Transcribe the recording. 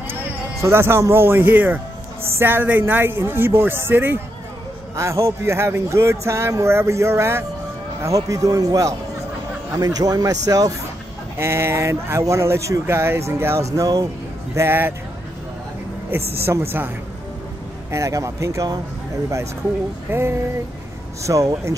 So that's how I'm rolling here. Saturday night in Ybor City. I hope you're having good time wherever you're at. I hope you're doing well. I'm enjoying myself, and I want to let you guys and gals know that it's the summertime. And I got my pink on. Everybody's cool. Hey. So enjoy.